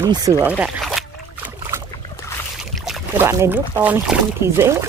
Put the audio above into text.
Đi sửa đã. Cái đoạn này nước to này đi thì dễ.